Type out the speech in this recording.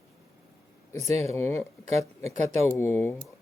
Zéro, каталог.